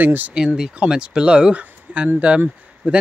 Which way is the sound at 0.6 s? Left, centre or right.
Centre.